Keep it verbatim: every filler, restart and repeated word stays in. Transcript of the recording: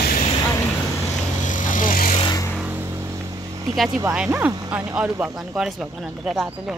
अनि अब टिका चाहिँ भएन। अनि अरू भगवान् गणेश भगवान्हरूले त रातोले।